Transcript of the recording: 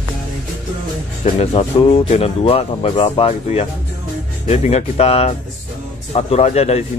Channel 1, channel 2 sampai berapa gitu ya. Jadi tinggal kita atur aja dari sini.